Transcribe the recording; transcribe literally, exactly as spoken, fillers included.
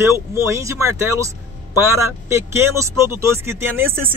Seu moinho de martelos para pequenos produtores que têm a necessidade.